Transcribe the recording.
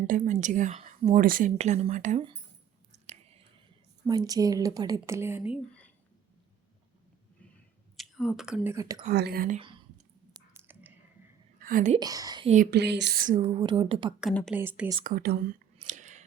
అంటే మంచిగా 3 సెంట్లు అనమాట. మంచి ఇల్లు పడిద్దిలే అని ఓపికండి కట్టుకోవాలి. కానీ అది ఈ ప్లేసు రోడ్డు పక్కన ప్లేస్ తీసుకోవటం.